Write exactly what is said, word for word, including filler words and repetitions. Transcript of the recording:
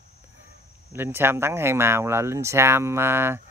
Linh sam tán hai màu là linh sam.